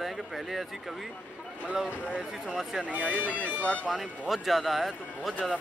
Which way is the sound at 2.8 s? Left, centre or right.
Right.